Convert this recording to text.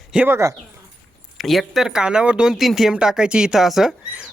हे बघा, एकतर कानावर 2-3 थेंब टाकायचे इथं असं.